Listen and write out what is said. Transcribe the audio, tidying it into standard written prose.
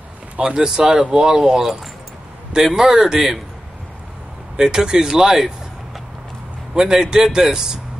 On this side of Walla Walla. They murdered him. They took his life. When they did this,